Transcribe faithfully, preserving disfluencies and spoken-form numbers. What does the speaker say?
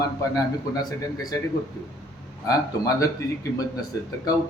पाणी आम्ही कोणासाठी आणि कशासाठी करतो? हां, तुम्हाला जर तिची किंमत नसेल तर का?